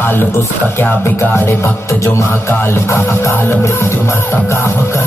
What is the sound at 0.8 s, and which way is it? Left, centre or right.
Music, left.